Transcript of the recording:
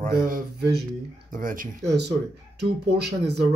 The veggie. The veggie. Sorry, 2 portion is the.